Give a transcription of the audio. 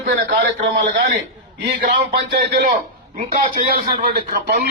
కార్యక్రమాలు గాని, ఈ గ్రామ పంచాయతీలో ఇంకా చేయాల్సినటువంటి పనులు.